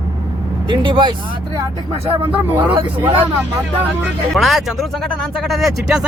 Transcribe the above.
ತಿಂಡಿ ಬಾಯ್ಸ್. ರಾತ್ರಿ 8ಕ್ಕೆ ಮಸಾಯ ಬಂದ್ರೆ 3ಕ್ಕೆ ಸೀದಾ ನಾ ಮಧ್ಯಾಹ್ನ 3ಕ್ಕೆ. ಚಂದ್ರು ಸಂಕಟ, ನನ್ ಸಂಕಟ ಇದೆ, ಚಿಟ್ಟ.